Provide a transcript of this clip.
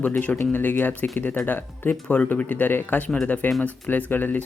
Burli ಶೂಟಿಂಗ್ನಲ್ಲಿ gap ಸಿಕ್ಕಿದ್ದೇ ತಡ, trip ಹೊರಟು ಬಿಟ್ಟಿದ್ದಾರೆ. ಕಾಶ್ಮೀರದ ಫೇಮಸ್ ಪ್ಲೇಸ್ಗಳಲ್ಲಿ.